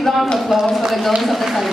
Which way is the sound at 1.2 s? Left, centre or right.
Centre.